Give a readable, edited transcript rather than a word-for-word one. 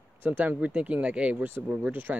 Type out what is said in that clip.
Sometimes we're thinking like, hey, we're just trying